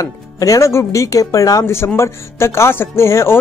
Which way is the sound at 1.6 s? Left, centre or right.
Left.